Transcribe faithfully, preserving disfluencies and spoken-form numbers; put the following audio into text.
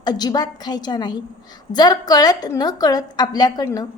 अजिबात खायच्या नाहीत. जर कळत न कळत आपल्याकडनं.